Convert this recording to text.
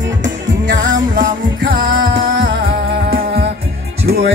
งามล้ำค่า ช่วย